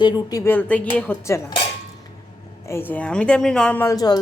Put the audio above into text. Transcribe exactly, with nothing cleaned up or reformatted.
রুটি বেলতে গিয়ে হচ্ছে না। এই যে আমি তো এমনি নর্মাল জল।